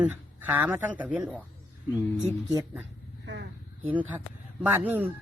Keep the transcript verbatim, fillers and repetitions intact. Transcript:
ขามาทั้งแต่เวียนออก อืม จิบเกียรนะ ค่ะ เห็นคักบาดนี้